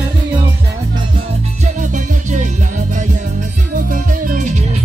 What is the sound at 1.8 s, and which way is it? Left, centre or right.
Music, right.